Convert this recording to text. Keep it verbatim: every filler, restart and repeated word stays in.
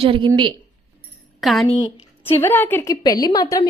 జరిగింది. కానీ చివరాఖరికి పెళ్లి మాత్రం.